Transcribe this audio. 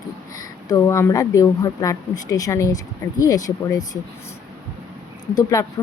তো আমরা দেওঘর প্ল্যাটফর্ম স্টেশনে আর কি এসে পড়েছি। তো প্ল্যাটফর্ম।